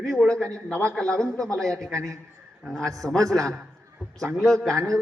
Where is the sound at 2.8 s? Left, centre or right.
Right.